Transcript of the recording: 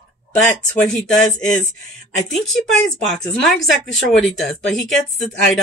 But what he does is, I think he buys boxes. I'm not exactly sure what he does, but he gets the item.